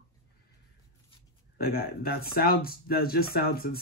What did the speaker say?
Like, that just sounds